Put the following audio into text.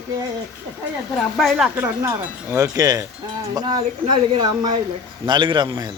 ఇద్దరు అబ్బాయిలు అక్కడ ఉన్నారు. ఓకే. నలుగురు అమ్మాయిలు. నలుగురు అమ్మాయిలు.